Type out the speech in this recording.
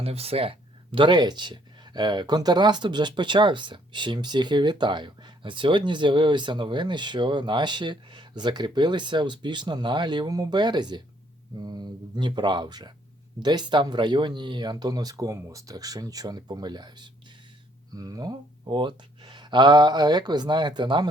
Не все. До речі, контрнаступ вже ж почався, з чим всіх і вітаю. На сьогодні з'явилися новини, що наші закріпилися успішно на лівому березі Дніпра вже. Десь там в районі Антоновського мосту, якщо нічого не помиляюсь. Ну, от. А як ви знаєте, нам